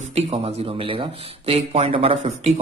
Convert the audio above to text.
50, 0 मिलेगा। तो एक पॉइंट हमारा 50,